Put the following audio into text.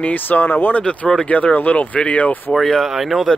Nissan. I wanted to throw together a little video for you. I know that